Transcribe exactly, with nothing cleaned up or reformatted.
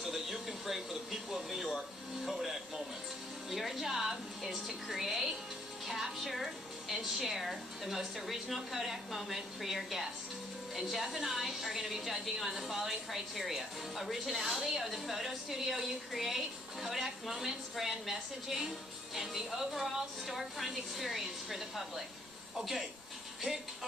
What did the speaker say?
So that you can create for the people of New York Kodak moments. Your job is to create, capture, and share the most original Kodak moment for your guests. And Jeff and I are gonna be judging on the following criteria. Originality of the photo studio you create, Kodak Moments brand messaging, and the overall storefront experience for the public. Okay, pick